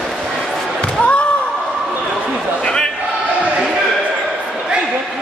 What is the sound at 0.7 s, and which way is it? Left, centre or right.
Slam, left.